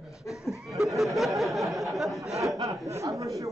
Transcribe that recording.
I'm not sure.